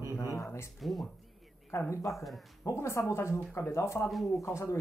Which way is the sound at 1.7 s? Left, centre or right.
Left.